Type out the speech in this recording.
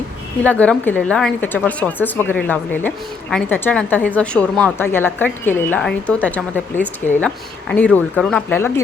तिला गरम केलेलं आणि त्याच्यावर सॉसेस वगैरे लावलेले आणि त्याच्यानंतर हे जो शोरमा होता याला कट केलेला आणि तो त्याच्यामध्ये प्लेस्ड केलेला आणि रोल करून आपल्याला दिला.